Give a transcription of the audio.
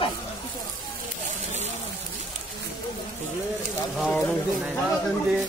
हो, मग ते.